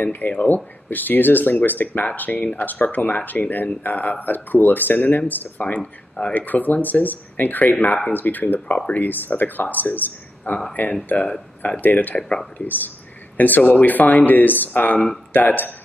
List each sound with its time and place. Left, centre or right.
0.0 s speech: left
5.8 s speech: centre
6.3 s speech: left
8.6 s speech: left
8.9 s speech: left
12.2 s speech: centre
12.5 s speech: left